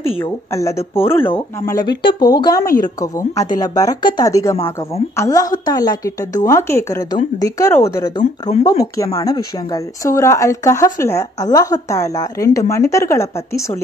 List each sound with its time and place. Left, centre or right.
0.2 s speech: centre